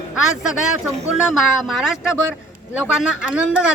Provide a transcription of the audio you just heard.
आज सगळ्या संपूर्ण महाराष्ट्रभर लोकांना आनंद झाला.